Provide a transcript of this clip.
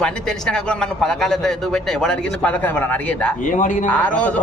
అన్ని తెలిసినాక కూడా మనం పథకాలు ఎందుకు పెట్టినా? ఎవడు అడిగింది పథకం? ఎవడన్నా అడిగిందా? ఏం అడిగినా? ఆ రోజు.